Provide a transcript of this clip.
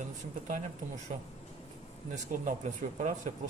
Над цим питанням, тому що не складна, в принципі, операція, просто.